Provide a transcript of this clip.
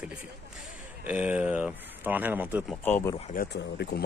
اللي فيها. طبعا هنا منطقة مقابر وحاجات، اوريكم.